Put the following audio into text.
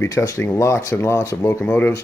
Be testing lots and lots of locomotives.